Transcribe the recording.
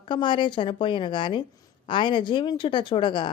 ఒక్కమారే చనిపోయెను గాని ఆయన జీవించుట చూడగా.